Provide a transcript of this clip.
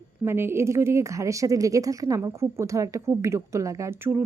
মানে এদিকে ওদিকে ঘাড়ের সাথে লেগে থাকলে না আমার খুব কোথাও একটা খুব বিরক্ত লাগে। আর চুল।